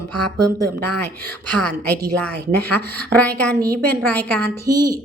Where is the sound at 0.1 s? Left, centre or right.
Right.